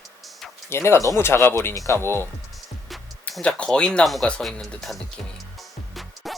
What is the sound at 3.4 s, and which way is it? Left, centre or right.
Speech, centre.